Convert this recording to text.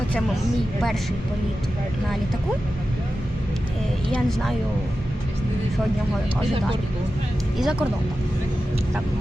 Це мій перший політ на літаку. Я не знаю, що від нього ожидати. І за кордон. Так.